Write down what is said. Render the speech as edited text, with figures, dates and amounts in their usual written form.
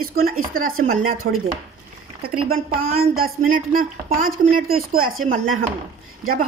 इसको ना इस तरह से मलना है थोड़ी देर, तकरीबन 5-10 मिनट ना, 5 मिनट तो इसको ऐसे मलना है हम। जब।